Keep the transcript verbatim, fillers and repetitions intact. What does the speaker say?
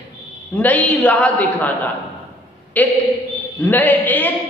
नई राह दिखाना, एक नए एक।